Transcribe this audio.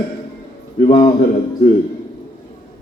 விவாகரத்து.